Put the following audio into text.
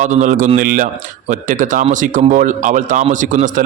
നൽകുന്നില്ല. ഒറ്റയ്ക്ക് താമസിക്കുമ്പോൾ അവൾ താമസിക്കുന്ന സ്ഥലം.